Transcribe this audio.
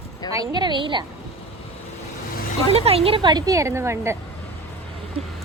ഭയങ്കര വെയിലാ. ഇതില് ഭയങ്കര പഠിപ്പിയായിരുന്നു പണ്ട്.